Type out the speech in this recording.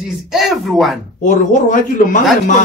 Is everyone Gore go rogakilwe mang le mang.